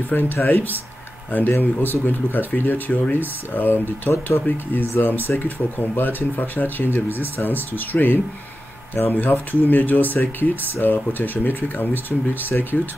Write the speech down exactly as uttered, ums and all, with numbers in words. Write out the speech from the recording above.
Different types, and then we're also going to look at failure theories. Um, the third topic is um, circuit for converting fractional change in resistance to strain. Um, we have two major circuits, uh, potentiometric and Wheatstone bridge circuit.